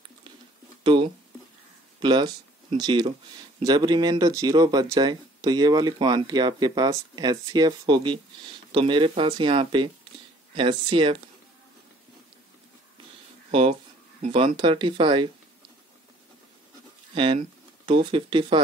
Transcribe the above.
2 plus 0। जब reminder 0 बच जाए तो ये वाली क्वांटिटी आपके पास HCF होगी। तो मेरे पास यहाँ पे HCF of 135 and 255।